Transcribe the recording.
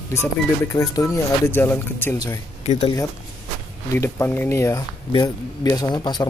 Di samping Bebek Resto ini ada jalan kecil coy. Kita lihat di depan ini ya. Biasanya pasar.